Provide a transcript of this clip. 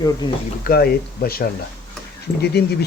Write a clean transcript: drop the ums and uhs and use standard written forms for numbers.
Gördüğünüz gibi gayet başarılı. Şimdi dediğim gibi.